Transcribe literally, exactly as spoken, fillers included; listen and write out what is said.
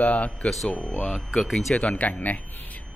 Cửa sổ, cửa kính trời toàn cảnh này.